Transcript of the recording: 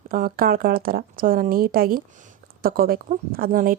ಕಾಳು ಕಾಳು ಥರ. ಸೊ ಅದನ್ನು ನೀಟಾಗಿ ತಗೋಬೇಕು. ಅದನ್ನ.